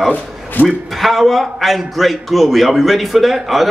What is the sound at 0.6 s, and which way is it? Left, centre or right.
Speech, left.